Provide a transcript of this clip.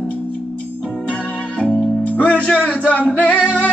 Oui, je t'aime.